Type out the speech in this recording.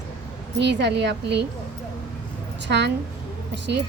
ही झाली आपली छान अशी.